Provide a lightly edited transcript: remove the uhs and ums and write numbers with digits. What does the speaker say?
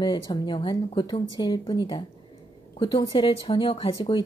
점령한 고통체일 뿐이다. 고통체를 전혀 가지고